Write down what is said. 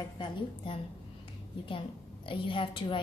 Value, then you have to write.